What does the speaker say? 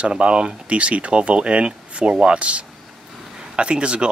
On the bottom, DC 12 volt in, 4 watts. I think this is a good